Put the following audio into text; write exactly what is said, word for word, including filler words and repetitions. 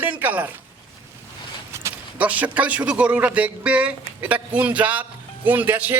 Colour. দর্শক খালি শুধু গরুটা দেখবে, এটা কোন জাত, কোন দেশে।